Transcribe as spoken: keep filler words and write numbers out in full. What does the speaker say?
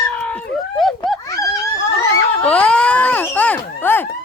โอ้ยเฮ้ยเฮ้ย.